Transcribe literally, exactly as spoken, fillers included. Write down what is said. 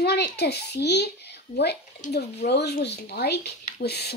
Wanted to see what the rose was like with.